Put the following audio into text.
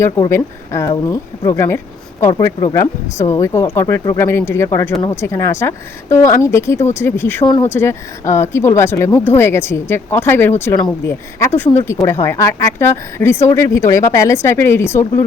করবেন উনি প্রোগ্রামের corporate programme. So ওই কর্পোরেট প্রোগ্রামের ইন্টেরিয়র করার জন্য হচ্ছে এখানে আসা। তো আমি দেখেই তো হচ্ছে যে ভীষণ হচ্ছে যে কি বলবো আসলে মুগ্ধ হয়ে গেছি, যে কথাই বের হচ্ছিল না মুখ দিয়ে, এত সুন্দর কি করে হয়। আর একটা রিসোর্টের ভিতরে বা প্যালেস টাইপের এই রিসোর্টগুলোর।